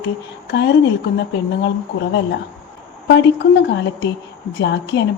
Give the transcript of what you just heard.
കയറി നിൽക്കുന്ന പെണ്ണുങ്ങളും കുറവല്ല. പഠിക്കുന്ന കാലത്തെ ജാക്കി.